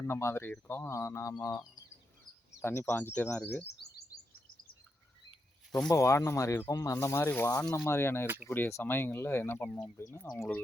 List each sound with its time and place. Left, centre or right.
0.0 s speech: left
2.6 s speech: left
2.9 s speech: left
5.9 s speech: left
9.7 s speech: left